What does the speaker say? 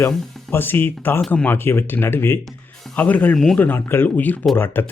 பசி, தாகம் ஆகியவற்றின் நடுவே அவர்கள் 3 நாட்கள் உயிர் போராட்டத்தில்.